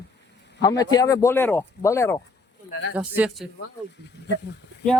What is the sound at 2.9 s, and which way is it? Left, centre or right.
Speech, centre.